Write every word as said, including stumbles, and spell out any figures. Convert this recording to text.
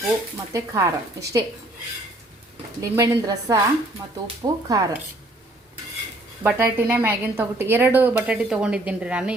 ಉಪ್ಪು ಮತ್ತು ಖಾರ ಇಷ್ಟೇ. ಲಿಂಬೆಹಣ್ಣಿನ ರಸ ಮತ್ತು ಉಪ್ಪು, ಖಾರ. ಬಟಾಟಿನೇ ಮ್ಯಾಗಿನ ತೊಗೊಟ್ಟು ಎರಡು ಬಟಾಟಿ ತೊಗೊಂಡಿದ್ದೀನಿ ರೀ ನಾನು.